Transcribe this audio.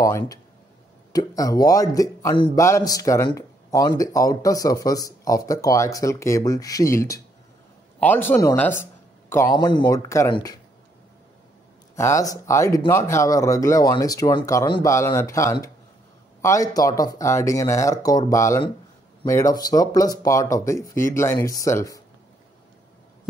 Point to avoid the unbalanced current on the outer surface of the coaxial cable shield, also known as common mode current. As I did not have a regular 1:1 current balun at hand, I thought of adding an air core balun made of surplus part of the feed line itself.